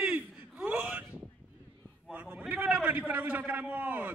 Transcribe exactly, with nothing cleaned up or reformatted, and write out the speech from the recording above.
Good. Mwaka ũmwe. Nĩkwenda ndikwenda gũcokera mothe.